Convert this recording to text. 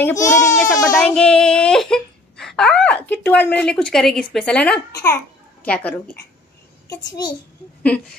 पूरे दिन में सब बताएंगे। किट्टू आज मेरे लिए कुछ करेगी स्पेशल, है ना? क्या करोगी? कुछ भी।